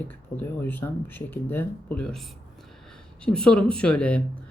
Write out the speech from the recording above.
Küp oluyor. O yüzden bu şekilde buluyoruz. Şimdi sorumuz şöyle.